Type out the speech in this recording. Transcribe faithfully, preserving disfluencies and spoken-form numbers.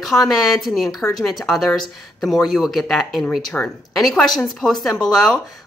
Comments and the encouragement to others, the more you will get that in return. Any questions, post them below.